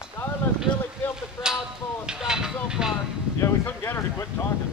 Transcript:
Darla's really filled the crowd full of stuff so far. Yeah, we couldn't get her to quit talking.